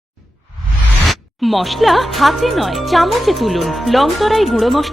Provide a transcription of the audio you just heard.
মশলা হাতে নয়, চামচে তুলুন। লংতরাই গুঁড়ো মশলা।